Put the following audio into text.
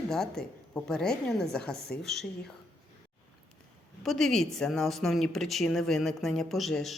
Дати, попередньо не загасивши їх. Подивіться на основні причини виникнення пожеж.